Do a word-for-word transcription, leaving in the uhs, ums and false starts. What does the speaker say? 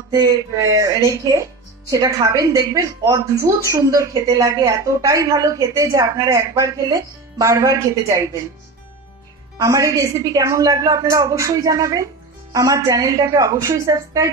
মধ্যে রেখে সেটা খাবেন, দেখবেন অদ্ভুত সুন্দর খেতে লাগে, এতটাই ভালো খেতে যে আপনারা একবার খেলে বারবার খেতে চাইবেন। আমার এই রেসিপি কেমন লাগলো আপনারা অবশ্যই জানাবেন। আমার চ্যানেলটাকে অবশ্যই সাবস্ক্রাইব।